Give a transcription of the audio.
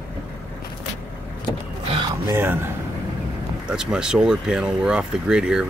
Oh man, that's my solar panel. We're off the grid here.